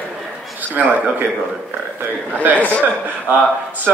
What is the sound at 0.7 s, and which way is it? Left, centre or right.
Speech, right.